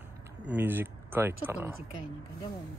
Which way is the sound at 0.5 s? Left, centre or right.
Centre.